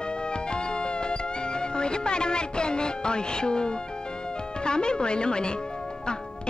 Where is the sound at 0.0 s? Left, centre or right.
Left.